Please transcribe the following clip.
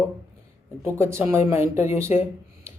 ટૂંક જ સમયમાં ઇન્ટરવ્યૂ છે.